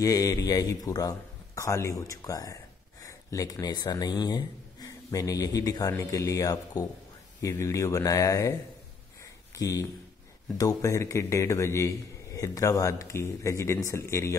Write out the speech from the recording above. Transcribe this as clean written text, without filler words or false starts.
ये एरिया ही पूरा खाली हो चुका है, लेकिन ऐसा नहीं है। मैंने यही दिखाने के लिए आपको ये वीडियो बनाया है कि दोपहर के 1:30 बजे हैदराबाद की रेजिडेंशियल एरिया।